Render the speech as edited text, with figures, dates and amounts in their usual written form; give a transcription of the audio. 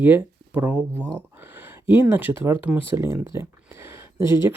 Є провал. І на четвертому циліндрі. Значить,